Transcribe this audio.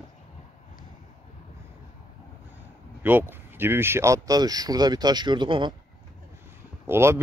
Yok gibi bir şey. Hatta şurada bir taş gördüm ama olabilir.